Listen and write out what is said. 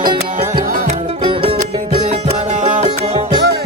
করিতে পারা।